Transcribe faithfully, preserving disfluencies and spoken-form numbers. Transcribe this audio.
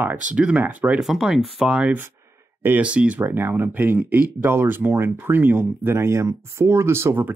So do the math, right? If I'm buying five A S E's right now and I'm paying eight dollars more in premium than I am for the silver